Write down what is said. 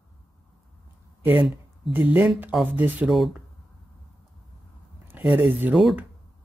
And the length of this road, here is the road.